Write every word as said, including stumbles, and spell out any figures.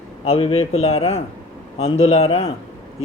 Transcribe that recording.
అవివేకులారా, అంధులారా.